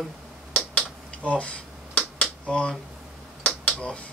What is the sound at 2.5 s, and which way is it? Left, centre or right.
Speech, left.